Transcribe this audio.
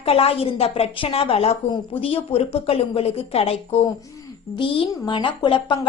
இருந்த பிரச்சனை விலகும். புதிய பொறுப்புகள் உங்களுக்கு கிடைக்கும். வீண் மனக்குழப்பங்கள்.